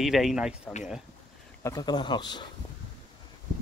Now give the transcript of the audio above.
Very nice down here. Like, look at that house.